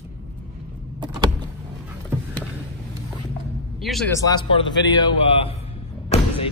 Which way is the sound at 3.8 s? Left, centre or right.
Centre.